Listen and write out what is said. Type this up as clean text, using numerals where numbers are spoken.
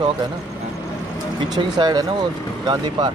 चौक है ना, पीछे की साइड है ना वो गांधी पार्क।